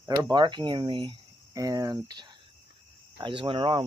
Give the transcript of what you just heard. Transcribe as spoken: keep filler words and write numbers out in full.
They were barking at me, and I just went around.